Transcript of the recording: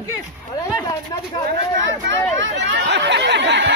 अरे।